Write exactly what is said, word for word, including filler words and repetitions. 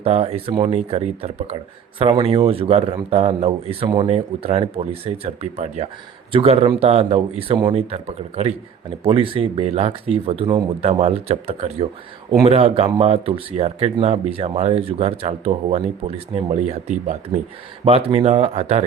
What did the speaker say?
ઇસમોની કરી ધરપકડ. શ્રાવણીયો જુગાર રમતા નવ ઇસમોને ઉત્તરાયણ પોલીસે ઝડપી પાડ્યા. જુગાર રમતા નવ ઇસમોની ધરપકડ કરી અને પોલીસે બે લાખથી વધુનો મુદ્દામાલ જપ્ત કર્યો. ઉમરા ગામમાં તુલસી આર્કેડના બીજા માળે જુગાર ચાલતો હોવાની પોલીસને મળી હતી બાતમી. બાતમીના આધારે.